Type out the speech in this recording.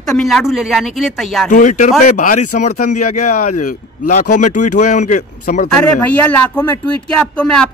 तमिलनाडु ले जाने के लिए तैयार है। ट्विटर पे भारी समर्थन दिया गया, आज लाखों में ट्वीट हुए हैं उनके समर्थन। अरे भैया लाखों में ट्वीट किया, अब तो मैं।